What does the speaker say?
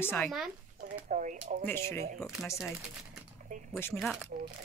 I say? Literally, what can I say? Wish me luck.